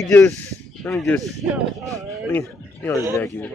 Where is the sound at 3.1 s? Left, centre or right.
Left.